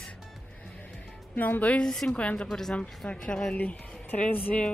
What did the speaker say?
Não, 2,50, por exemplo, tá aquela ali. 3,50.